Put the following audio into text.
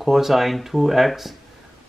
Cosine 2x.